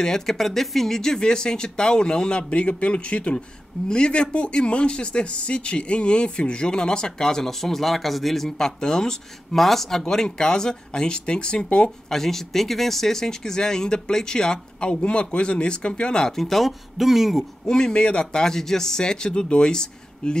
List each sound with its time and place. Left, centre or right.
0.0 s speech: centre
9.6 s speech: centre; by 11.9 s left
12.1 s speech: centre
16.3 s speech: centre
17.6 s speech: centre